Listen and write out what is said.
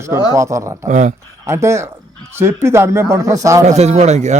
పోతారట. అంటే చెప్పి దాని మీద పండుకొని సావడానికి. చచ్చిపోవడానికి.